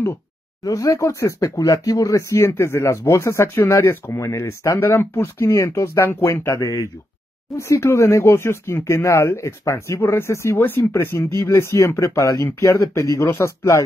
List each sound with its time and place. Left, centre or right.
0.7 s speech: left